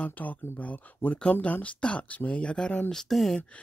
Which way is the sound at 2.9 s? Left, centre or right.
Centre.